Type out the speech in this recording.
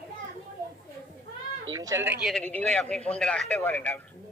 ইনসাল্টটা কি আছে দিদি ভাই, আপনি ফোনটা রাখতে পারেন।